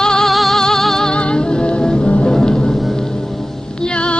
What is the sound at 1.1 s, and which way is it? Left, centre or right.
Music, left.